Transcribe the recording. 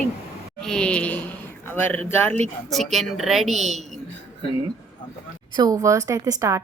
Hey, our garlic chicken ready. So first అయితే start.